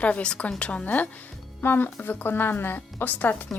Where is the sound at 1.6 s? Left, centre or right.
Left.